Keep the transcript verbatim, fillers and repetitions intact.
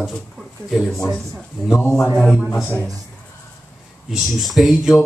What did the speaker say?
Que le muestre. No van a ir más adelante. Y si usted y yo